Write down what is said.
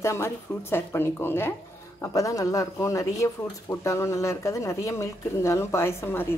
இந்த மாதிரி fruits add பண்ணிக்கோங்க, அப்போ தான் நல்லாயிருக்கும். நிறைய ஃப்ரூட்ஸ் போட்டாலும் நல்லா இருக்காது, நிறைய மில்க் இருந்தாலும் பாயசம் மாதிரி.